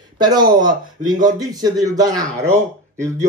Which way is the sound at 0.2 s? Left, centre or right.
Centre.